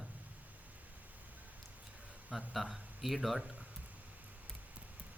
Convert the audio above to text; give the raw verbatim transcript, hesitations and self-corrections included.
आता E dot.